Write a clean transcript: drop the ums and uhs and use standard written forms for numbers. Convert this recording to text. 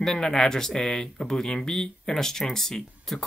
And then an address A, a Boolean B, and a string C. To